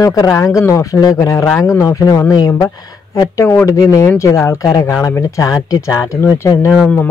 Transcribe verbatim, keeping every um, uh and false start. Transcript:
നമുക്ക് റാങ്ക് എന്ന ഓപ്ഷനിലേക്ക് വരാം. റാങ്ക് എന്ന ഓപ്ഷനിൽ വന്നു കഴിയുമ്പോൾ ഏറ്റവും കൂടുതൽ ഏൺ ചെയ്ത ആൾക്കാരെ കാണാം. പിന്നെ ചാറ്റ് ചാറ്റ് എന്ന് വെച്ചാൽ എന്നാണെന്ന്.